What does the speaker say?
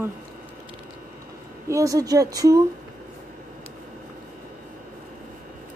He has a Jet 2.